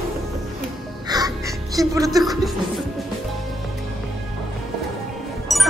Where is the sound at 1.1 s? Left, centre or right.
Centre.